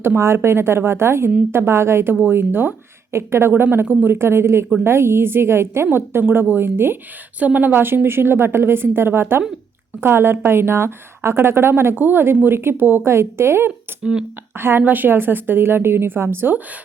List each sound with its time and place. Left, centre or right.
0.0 s a woman's voice: right
14.0 s speech: centre
14.5 s a woman's voice: right